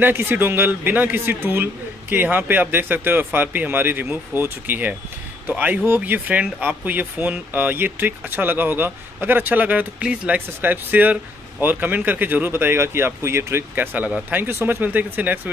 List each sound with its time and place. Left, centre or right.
0.0 s a man's voice: right